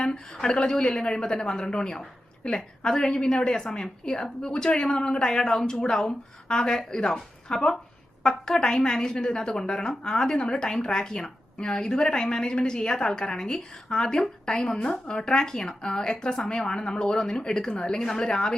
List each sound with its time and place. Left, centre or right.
0.0 s a woman's voice: centre